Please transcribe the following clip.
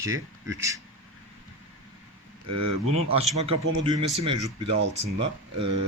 2, 3. Bunun açma kapama düğmesi mevcut bir de altında.